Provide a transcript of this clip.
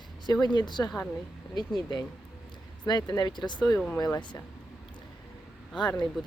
Сьогодні дуже гарний літній день. Знаєте, навіть росою вмилася. Гарний буде.